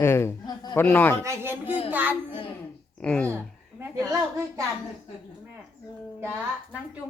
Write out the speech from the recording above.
เออ คนน้อย ก็เห็นคือกัน เออ เห็นเล่าคือกัน แม่ จ้า นั่งจุ่ม